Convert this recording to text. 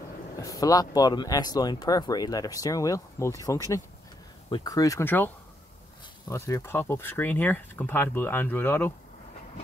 A flat bottom S-line perforated leather steering wheel, multifunctioning with cruise control. Also your pop-up screen here, it's compatible with Android Auto.